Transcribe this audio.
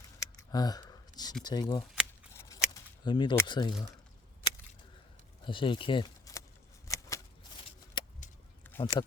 아, 진짜 이거 의미도 없어 이거. 사실 이렇게.